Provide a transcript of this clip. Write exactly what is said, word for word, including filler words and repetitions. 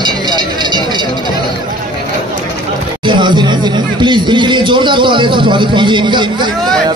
हाजिर हैं, प्लीज इनके लिए जोरदार तालियों से स्वागत कीजिए इनका।